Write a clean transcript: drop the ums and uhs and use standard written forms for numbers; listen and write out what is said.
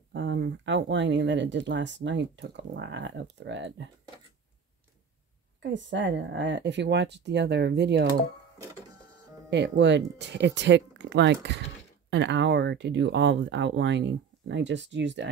Outlining that I did last night took a lot of thread. Like I said, if you watched the other video, it take like an hour to do all the outlining. And I just used the